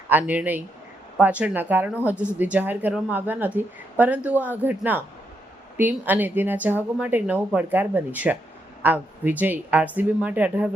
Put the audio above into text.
આ નિર્ણય પાછળના કારણો હજુ સુધી જાહેર કરવામાં આવ્યા નથી, પરંતુ આ ઘટના ટીમ અને તેના ચાહકો માટે એક નવો પડકાર બની છે. આ વિજય આરસીબી માટે 18.